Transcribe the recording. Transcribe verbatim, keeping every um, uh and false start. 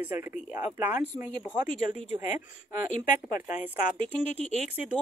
Result भी। Plants में ये बहुत ही जल्दी जो है इम्पैक्ट पड़ता है इसका। आप देखेंगे कि एक से दो।